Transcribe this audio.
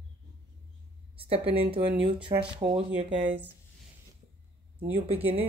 Stepping into a new threshold here, guys. New beginning.